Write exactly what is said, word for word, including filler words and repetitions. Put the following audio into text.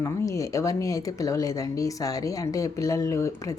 ఎవరిని అయితే పిలవలేదండి ఈసారి. అంటే పిల్లలు ప్రతి.